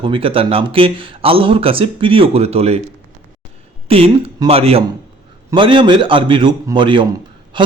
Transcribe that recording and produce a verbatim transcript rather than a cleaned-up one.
ভূমিকা তার নামকে আল্লাহর কাছে প্রিয় করে তোলে। তিন, মারিয়াম। মারিয়ামের আরবি রূপ মরিয়ম।